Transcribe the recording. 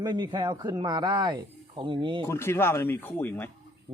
ไม่มีใครเอาขึ้นมาได้ของอย่างนี้ คุณคิดว่ามันมีคู่อีกไหม?